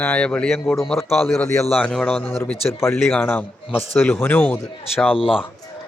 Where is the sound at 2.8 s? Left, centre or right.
Left.